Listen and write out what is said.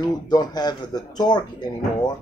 You don't have the torque anymore.